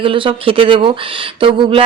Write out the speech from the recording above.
এগুলো সব খেতে দেবো। তো বুবলা।